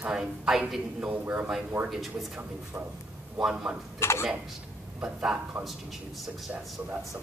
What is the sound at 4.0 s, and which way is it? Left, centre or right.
Tick-tock, left.